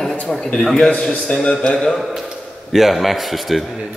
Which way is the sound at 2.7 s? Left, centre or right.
Centre.